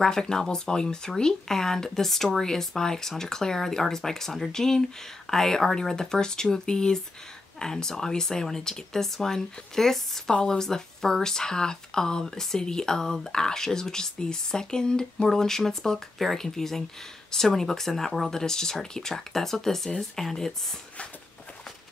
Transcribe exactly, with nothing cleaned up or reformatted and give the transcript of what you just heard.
Graphic Novels Volume three, and the story is by Cassandra Clare, the art is by Cassandra Jean. I already read the first two of these, and so obviously I wanted to get this one. This follows the first half of City of Ashes, which is the second Mortal Instruments book. Very confusing. So many books in that world that it's just hard to keep track. That's what this is, and it's